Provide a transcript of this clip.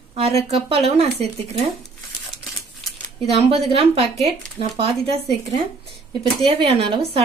அரை கப் அளவு நான் சேர்த்துக்கிறேன். இது 50 கிராம் பாக்கெட், நான் பாதி தான் சேர்க்கிறேன். இப்போ தேவையான அளவு.